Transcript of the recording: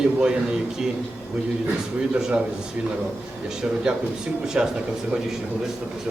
Воїни, які воюють за свою державу і за свій народ. Я щиро дякую всім учасникам сьогоднішнього виступу.